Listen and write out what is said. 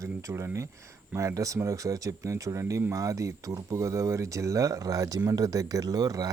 చూడండి. మా అడ్రస్ మరొకసారి చెప్తున్నాను చూడండి. మాది తూర్పుగోదావరి జిల్లా రాజమండ్రి దగ్గరలో.